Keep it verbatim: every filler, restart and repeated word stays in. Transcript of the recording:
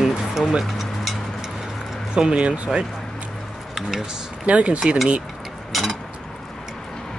Film it. Film the inside. Yes. Now you can see the meat. Mm-hmm.